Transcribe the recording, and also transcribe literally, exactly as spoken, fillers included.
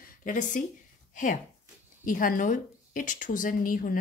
Lad os se her. I har nul tusind ni hundrede.